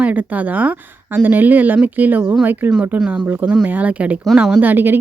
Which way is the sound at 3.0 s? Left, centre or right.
Right.